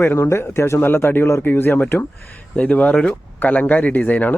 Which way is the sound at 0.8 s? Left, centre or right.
Left.